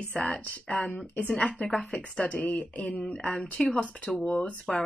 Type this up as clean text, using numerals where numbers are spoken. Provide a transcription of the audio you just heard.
Research is an ethnographic study in two hospital wards where